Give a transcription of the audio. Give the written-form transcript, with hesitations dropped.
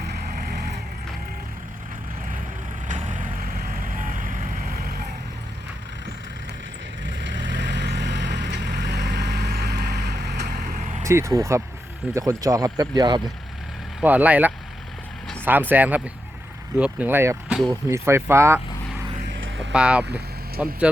ที่ถูกครับ มีแต่คนจองครับแป๊บเดียวครับนี่ ว่าไร่ละ300,000ครับนี่ ดูครับ1 ไร่ครับ ดูมีไฟฟ้า ประปาครับนี่ความเจ